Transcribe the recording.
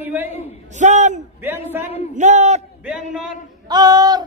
Iwei. 5. Biang 5. 0. Biang 0. 2.